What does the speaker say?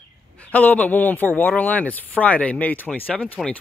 Hello, I'm at 114 Waterline. It's Friday, May 27th, 2020.